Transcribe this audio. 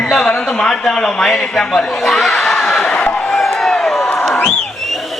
உள்ள வந்து மாட்டாங்கள மயன் நிப்பான் பாரு.